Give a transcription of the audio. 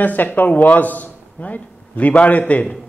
Sector was, right, liberated.